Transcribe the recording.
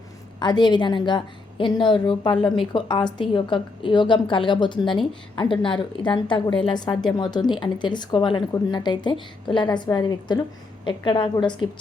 అదే విధానంగా ఎన్నో రూపాల్లో మీకు ఆస్తి యొక్క యోగం కలగబోతుందని అంటున్నారు. ఇదంతా కూడా ఎలా సాధ్యమవుతుంది అని తెలుసుకోవాలనుకున్నట్టయితే తులారాశి వారి వ్యక్తులు ఎక్కడా కూడా స్కిప్.